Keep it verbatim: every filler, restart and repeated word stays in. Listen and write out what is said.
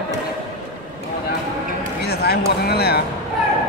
มีแต่สายโหดทั้งนั้นเลยเหรอ?